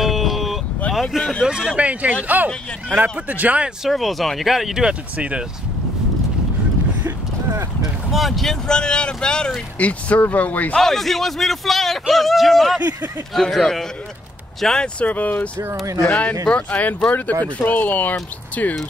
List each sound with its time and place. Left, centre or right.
0.0 s vehicle: centre
1.4 s speech: centre
1.8 s speech: right
3.8 s a man's voice: centre
4.8 s speech: right
8.1 s speech: centre
8.6 s speech: centre
9.8 s speech: left
10.8 s a man's voice: centre
15.0 s speech: left